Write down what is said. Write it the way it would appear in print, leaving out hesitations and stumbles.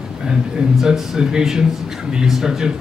And in such situations, the structure